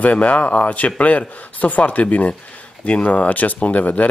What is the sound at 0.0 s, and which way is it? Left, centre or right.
Speech, left.